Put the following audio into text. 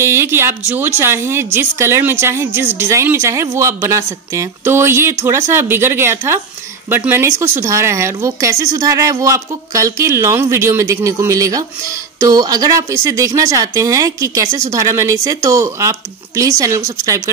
यही है कि आप जो चाहें, जिस कलर में चाहें, जिस डिज़ाइन में चाहें, वो आप बना सकते हैं। तो ये थोड़ा सा बिगड़ गया था, बट मैंने इसको सुधारा है, और वो कैसे सुधारा है वो आपको कल के लॉन्ग वीडियो में देखने को मिलेगा। तो अगर आप इसे देखना चाहते हैं कि कैसे सुधारा मैंने इसे, तो आप प्लीज़ चैनल को सब्सक्राइब कर।